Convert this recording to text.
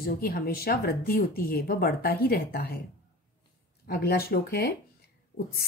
की हमेशा वृद्धि होती है, वह बढ़ता ही रहता है। अगला श्लोक है।